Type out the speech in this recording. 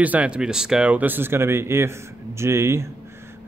These don't have to be to scale. This is going to be F, G,